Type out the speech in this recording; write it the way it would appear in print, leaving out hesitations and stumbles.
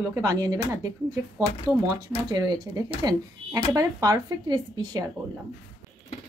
বানিয়ে নেবেন। আর দেখুন যে কত মচমচে রয়েছে, দেখেছেন? একেবারে perfect recipe share করলাম।